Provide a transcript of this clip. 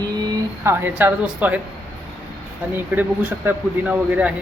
हां, हे चारच वस्तू आहेत. आणि इकडे बघू शकता पुदिना वगैरे आहे.